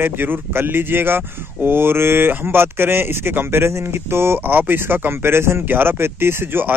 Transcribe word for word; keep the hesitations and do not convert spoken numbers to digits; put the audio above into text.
जरूर कर लीजिएगा। और हम बात करें इसके कंपैरिजन की, तो आप इसका कंपैरिजन ग्यारह पैंतीस जो।